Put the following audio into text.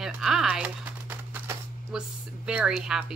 And I was very happy.